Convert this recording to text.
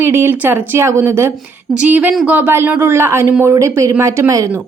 മീഡിയയിൽ ചർച്ചയാകുന്നത് ജീവൻ ഗോപാലിനോടുള്ള അനുമോളുടെ പെരുമാറ്റമായിരുന്നു.